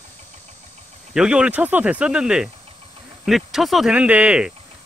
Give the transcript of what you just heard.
여기 원래 첫소 됐었는데, 근데 첫소 되는데.